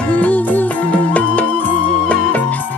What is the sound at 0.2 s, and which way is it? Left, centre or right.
Music, left.